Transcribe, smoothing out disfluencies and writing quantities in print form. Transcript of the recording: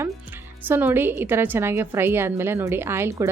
So ನೋಡಿ, ಈ ಥರ ಚೆನ್ನಾಗಿ ಫ್ರೈ ಆದಮೇಲೆ ನೋಡಿ ಆಯಿಲ್ ಕೂಡ.